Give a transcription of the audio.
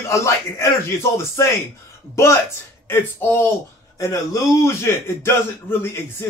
A light and energy, it's all the same, but it's all an illusion. It doesn't really exist.